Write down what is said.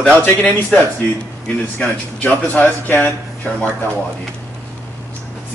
Without taking any steps, dude. You're just gonna jump as high as you can, try to mark that wall, dude.